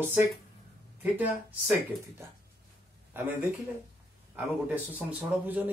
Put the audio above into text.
Cosec theta, sec theta. ଆମେ ଦେଖିଲେ, ଆମେ ଗୋଟେ ସୁଷମ ଷଡ଼ଭୁଜ।